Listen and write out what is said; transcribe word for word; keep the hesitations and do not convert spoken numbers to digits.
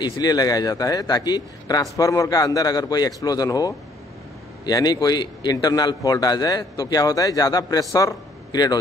इसलिए लगाया जाता है ताकि ट्रांसफार्मर का अंदर अगर कोई एक्सप्लोजन हो, यानी कोई इंटरनल फॉल्ट आ जाए, तो क्या होता है, ज़्यादा प्रेशर क्रिएट हो।